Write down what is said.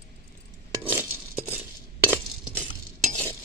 (no speech)